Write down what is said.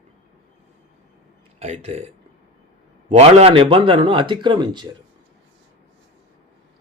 అయితే వాళ్ళు ఆ నిబంధనను అతిక్రమించారు.